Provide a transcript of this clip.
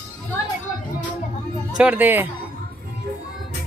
छोड़ दे।